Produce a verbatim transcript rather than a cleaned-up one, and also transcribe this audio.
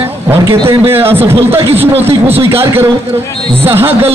और कहते हैं मैं असफलता की चुनौती को स्वीकार करूं। जहां गल।